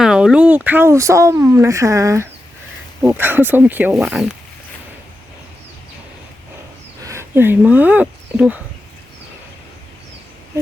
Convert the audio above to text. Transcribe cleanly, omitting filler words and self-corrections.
าวลูกเท่าส้มนะคะ ลูกเท่าส้มเขียวหวาน ใหญ่มาก ดู